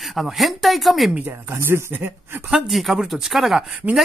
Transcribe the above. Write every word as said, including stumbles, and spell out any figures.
あの、変態仮面みたいな感じですね。パンティ被ると力がみな